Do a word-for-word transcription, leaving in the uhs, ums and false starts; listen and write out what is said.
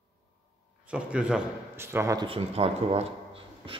Çox gözəl istirahət üçün parkı var.